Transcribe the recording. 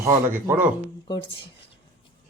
ভালো লাগে, করো। করছি।